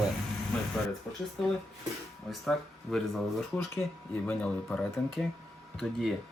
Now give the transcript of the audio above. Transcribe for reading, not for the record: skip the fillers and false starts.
Ми перець почистили, ось так, вирізали верхушки і виняли перетинки. Тоді